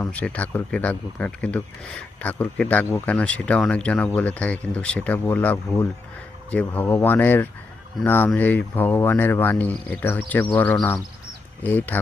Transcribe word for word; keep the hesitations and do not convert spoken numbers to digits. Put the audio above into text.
সে ঠাকুরকে ডাকবো কেন, কিন্তু ঠাকুরকে ডাকবো কেন সেটা অনেকজনা বলে থাকে, কিন্তু সেটা বলা ভুল। যে ভগবানের নাম, এই ভগবানের বাণী, এটা হচ্ছে বড় নাম। এই।